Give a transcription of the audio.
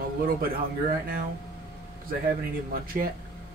A little bit hungry right now because I haven't eaten lunch yet.